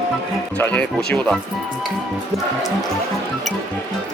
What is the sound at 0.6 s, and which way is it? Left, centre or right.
Speech, centre.